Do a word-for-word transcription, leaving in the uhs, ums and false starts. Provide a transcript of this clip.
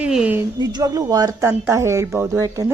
ನಿಜವಾಗ್ಲೂ ವರ್ತ್ ಅಂತ ಹೇಳ್ಬೋದು, ಯಾಕೆಂದರೆ.